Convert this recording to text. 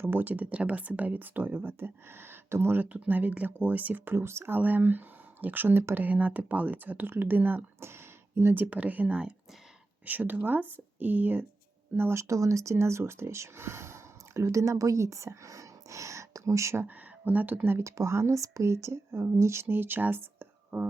Роботі, де треба себе відстоювати, то може тут навіть для когось і в плюс, але якщо не перегинати палицю, а тут людина іноді перегинає. Щодо вас і налаштованості на зустріч. Людина боїться, тому що вона тут навіть погано спить в нічний час.